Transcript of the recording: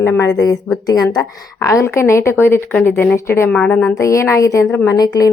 ಮಾಡಿದೆ ಗೈಸ್ ಬುತ್ತಿಗಂತ. ಹಾಗಲಕಾಯಿ ನೈಟೇ ಕೊಯ್ದು ಇಟ್ಕೊಂಡಿದ್ದೆ, ನೆಕ್ಸ್ಟ್ ಡೇ ಮಾಡೋಣ ಅಂತ. ಏನಾಗಿದೆ ಅಂದರೆ ಮನೆ ಕ್ಲೀನ್.